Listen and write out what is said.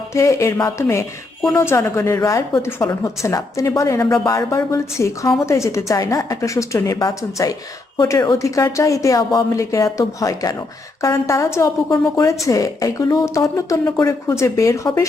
অর্থে এর মাধ্যমে কোনো জনগণের রায়ের প্রতিফলন হচ্ছে না। তিনি বলেন, আমরা বারবার বলেছি ক্ষমতায় যেতে চাই না, একটা সুষ্ঠু নির্বাচন চাই, ভোটের অধিকার চাই। এতে আওয়ামী লীগের এত ভয় কেন? কারণ তারা যে অপকর্ম করেছে এগুলো তন্ন তন্ন করে খুঁজে বের হবে।